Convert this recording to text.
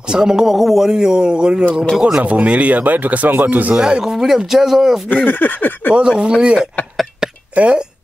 Sasa kama ngoma kubwa kwa nini Tulikuwa tunavumilia, baadaye tukasema ngoja tuzoee. Kuvumilia mchezo wewe fikiri. Unaweza kuvumilia? Eh?